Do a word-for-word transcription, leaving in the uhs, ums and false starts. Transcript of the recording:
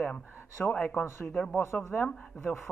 So I consider both of them the